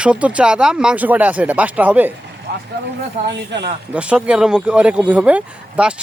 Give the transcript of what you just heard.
70 চা দাম, মাংস কয়টা আছে? এটা 5টা হবে। দর্শক, এরকমই হবে।